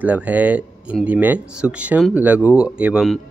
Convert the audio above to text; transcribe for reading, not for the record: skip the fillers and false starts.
मतलब है हिंदी में सूक्ष्म लघु एवं।